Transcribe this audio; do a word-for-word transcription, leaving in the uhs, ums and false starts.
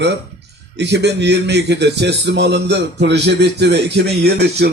iki bin yirmi ikide teslim alındı, proje bitti ve iki bin yirmi üç yılında